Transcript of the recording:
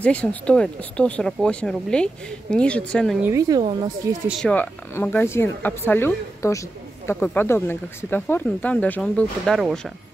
Здесь он стоит 148 рублей. Ниже цену не видела. У нас есть еще магазин «Абсолют», тоже такой подобный, как «Светофор», но там даже он был подороже.